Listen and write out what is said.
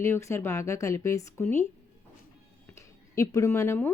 ఒకసారి బాగా కలిపేసుకుని ఇప్పుడు మనము.